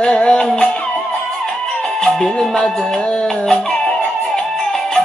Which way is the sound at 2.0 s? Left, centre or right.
Centre.